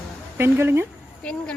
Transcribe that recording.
பெண்களுங்க? பெண்கள்.